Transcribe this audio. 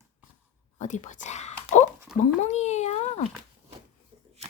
어디 보자. 어? 멍멍이에요.